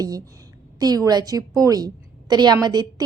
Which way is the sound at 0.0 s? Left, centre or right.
Centre.